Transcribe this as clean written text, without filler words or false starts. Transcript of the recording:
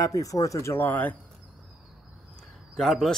Happy 4th of July. God bless.